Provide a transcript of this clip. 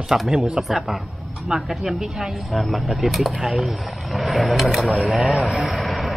สับไม่ให้หมูสับเปล่า หมักกระเทียมพริกไทย หมักกระเทียมพริกไทยแค่นั้นมันอร่อยแล้ว